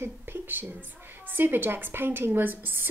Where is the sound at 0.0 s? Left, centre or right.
Right.